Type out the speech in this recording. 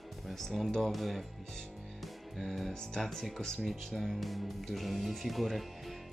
Pojazd lądowy, jakieś stacje kosmiczne, dużo minifigurek.